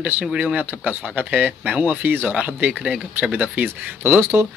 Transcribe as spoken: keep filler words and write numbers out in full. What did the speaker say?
Interesting video में आप सबका स्वागत है। मैं हूं हफीज़ और आप देख रहे हैं गपशप विद हफीज़। तो दोस्तों,